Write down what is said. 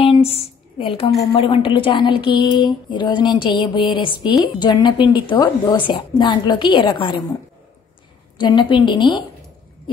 Friends, welcome ఉమ్మడి వంటలు ఛానల్కి. ఈరోజు నేను చేయబోయే రెసిపీ జొన్న పిండితో దోశ, దాంట్లోకి ఎర్రకారము. జొన్న పిండిని